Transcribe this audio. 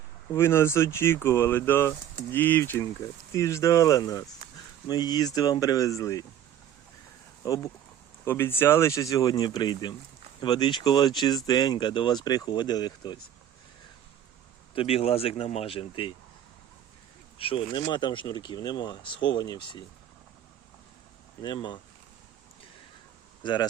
Ви нас очікували, да? Дівчинка, ти ждала нас. Ми їсти вам привезли. Обіцяли, що сьогодні прийдемо. Водичка у вас чистенька, до вас приходили хтось. Тобі глазик намажем, ти. Що, нема там шнурків, нема. Сховані всі. Нема. Зараз.